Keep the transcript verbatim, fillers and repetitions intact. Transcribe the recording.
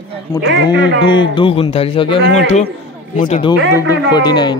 मुटु ढुक ढुक ढुक हुन थालिसक्यो, मुटु मुटु ढुक ढुक ढुक। Forty nine.